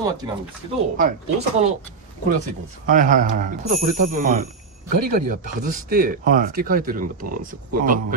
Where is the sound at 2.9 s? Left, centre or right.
Right.